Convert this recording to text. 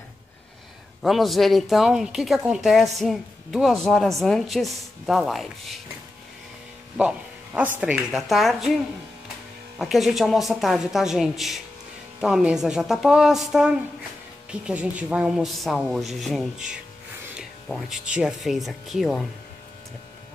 Vamos ver então o que que acontece 2 horas antes da live. Bom, às 3 da tarde, aqui a gente almoça tarde, tá, gente? Então a mesa já tá posta. O que que a gente vai almoçar hoje, gente? Bom, a titia fez aqui, ó.